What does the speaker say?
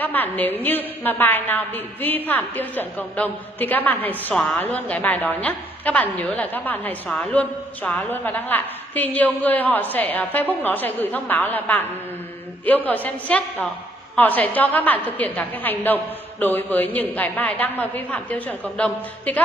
Các bạn nếu như mà bài nào bị vi phạm tiêu chuẩn cộng đồng thì các bạn hãy xóa luôn cái bài đó nhé. Các bạn nhớ là các bạn hãy xóa luôn và đăng lại. Thì nhiều người họ sẽ Facebook nó sẽ gửi thông báo là bạn yêu cầu xem xét đó. Họ sẽ cho các bạn thực hiện các cái hành động đối với những cái bài đăng mà vi phạm tiêu chuẩn cộng đồng. Thì các